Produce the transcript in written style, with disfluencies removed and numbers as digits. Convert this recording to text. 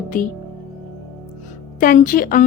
होती. त्यांची.